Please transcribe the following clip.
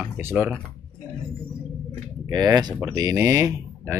Oke, seluruh. Oke, seperti ini. Dan